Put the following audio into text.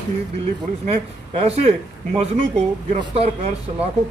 कि दिल्ली पुलिस ने ऐसे मजनू को गिरफ्तार कर सलाखों।